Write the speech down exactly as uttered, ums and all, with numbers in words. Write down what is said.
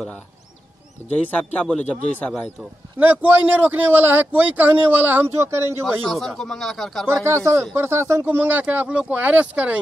रहा। तो जई साहब क्या बोले जब जई साहब आए तो? नहीं, कोई नहीं रोकने वाला है, कोई कहने वाला, हम जो करेंगे वही होगा। को मंगा कर प्रशासन प्रशासन को मंगा कर आप लोग को अरेस्ट करेंगे।